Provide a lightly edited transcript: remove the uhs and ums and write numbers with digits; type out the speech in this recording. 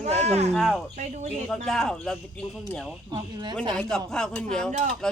ไหนกับข้าว ไปดู กิน เห็ดมา ข้าวเจ้าเราจะกินข้าวเหนียว ออกอีกแล้ว วันไหนกับข้าวข้าวเหนียว สามดอก เรา